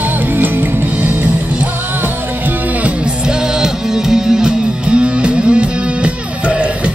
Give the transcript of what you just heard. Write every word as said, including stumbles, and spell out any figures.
Archiw stary.